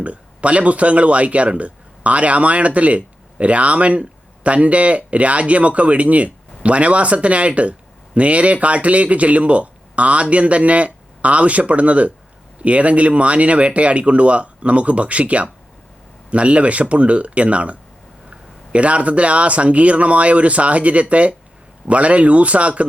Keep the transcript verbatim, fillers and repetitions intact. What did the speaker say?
പല പുസ്തകങ്ങൾ വായിക്കാറുണ്ട്. ആ രാമായണത്തിൽ രാമൻ തന്റെ രാജ്യമൊക്കെ വെടിഞ്ഞ് വനവാസത്തിനായിട്ട് നേരെ കാട്ടിലേക്ക് ചെല്ലുമ്പോൾ ആദ്യം തന്നെ ആവശ്യപ്പെടുന്നത് ഏതെങ്കിലും മാനിനെ വേട്ടയാടിക്കൊണ്ടുവാ, നമുക്ക് ഭക്ഷിക്കാം, നല്ല വിശപ്പുണ്ട് എന്നാണ്. യഥാർത്ഥത്തിൽ ആ സങ്കീർണമായ ഒരു സാഹചര്യത്തെ വളരെ ലൂസാക്കുന്ന.